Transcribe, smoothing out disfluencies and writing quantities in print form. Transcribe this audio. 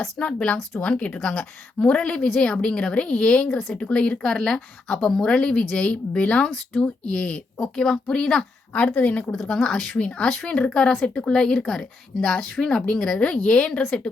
Does not belongs to வான்னு கேட்டிருக்காங்க. முரளி விஜய் அப்படிங்கிறவர் ஏங்கிற செட்டுக்குள்ளே இருக்கார்ல, அப்போ முரளி விஜய் பிலாங்ஸ் டு ஏ. ஓகேவா, புரியுதா? அடுத்தது என்ன கொடுத்துருக்காங்க? அஸ்வின். அஸ்வின் இருக்காரா செட்டுக்குள்ளே? இருக்காரு. இந்த அஸ்வின் அப்படிங்கிறது ஏன்ற செட்டு.